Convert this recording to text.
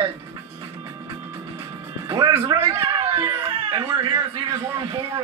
That is right. And we're here at CBS 1 4.